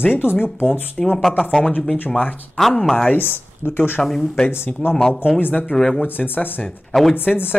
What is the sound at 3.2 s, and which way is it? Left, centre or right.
Speech, left.